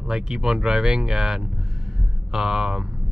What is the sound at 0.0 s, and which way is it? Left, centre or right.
Speech, centre.